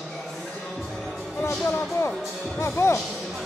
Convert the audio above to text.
Lavou, lavou, lavou.